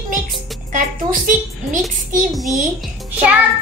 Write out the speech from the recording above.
Mix Katusik Mix TV. Shout